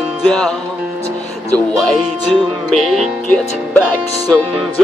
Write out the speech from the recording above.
Out the way to make it back someday.